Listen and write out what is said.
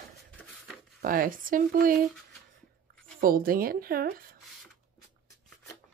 by simply folding it in half.